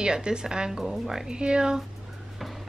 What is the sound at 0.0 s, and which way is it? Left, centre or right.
A woman's voice, right.